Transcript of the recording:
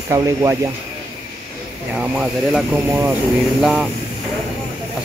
Cable guaya. Ya vamos a hacer el acomodo, a subir